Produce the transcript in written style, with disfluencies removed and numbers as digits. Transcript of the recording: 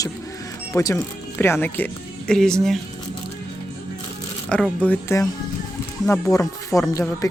Щоб потім пряники різні робити. Набор форм для випікання.